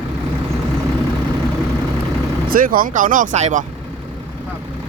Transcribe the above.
ซื้อของเก่านอกใส่บ่ ครับ